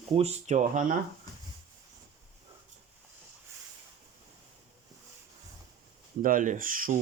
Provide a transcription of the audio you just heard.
Кустьогана. Далі.